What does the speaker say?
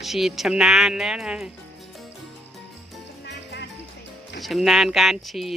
ฉีดชำนาญแล้วนะ ชำนาญการฉีด